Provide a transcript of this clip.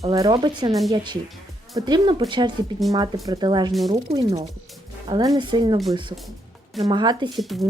але робиться на м'ячі. Потрібно по черзі піднімати протилежну руку і ногу, але не сильно високо. Намагатися піднімати.